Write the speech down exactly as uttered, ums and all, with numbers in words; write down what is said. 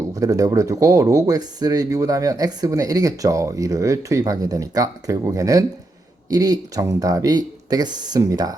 그대로 내버려두고 로그 x를 미분하면 x분의 일이겠죠. 이를 투입하게 되니까 결국에는 일이 정답이 되겠습니다.